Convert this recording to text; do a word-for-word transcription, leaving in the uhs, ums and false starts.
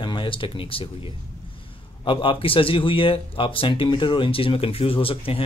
M I S technique से हुई है। अब आपकी सर्जरी हुई है, आप सेंटीमीटर और इंचीज में कंफ्यूज हो सकते हैं।